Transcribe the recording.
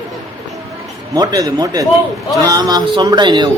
મોટેથી મોટેથી, જો આમાં સંભળાય ને એવું.